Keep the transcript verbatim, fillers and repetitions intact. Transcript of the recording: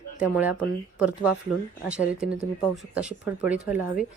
त्यामुळे आपण परत वाफलून अशा रीतीने तुम्ही पाहू शकता अशी फडफडीत व्हायला हवी.